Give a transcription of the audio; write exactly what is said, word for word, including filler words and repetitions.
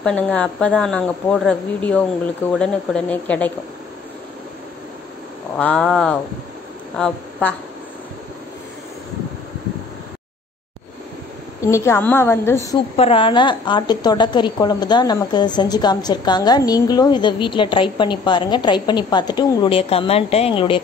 பண்ணுங்கள். அப்போ தான் நாங்கள் போடுற வீடியோ உங்களுக்கு உடனுக்குடனே கிடைக்கும். வாவ், அப்பா, இன்றைக்கி அம்மா வந்து சூப்பரான ஆட்டு தொடக்கறி குழம்பு தான் நமக்கு செஞ்சு காமிச்சிருக்காங்க. நீங்களும் இதை வீட்டில் ட்ரை பண்ணி பாருங்கள். ட்ரை பண்ணி பார்த்துட்டு உங்களுடைய கமெண்ட்டை எங்களுடைய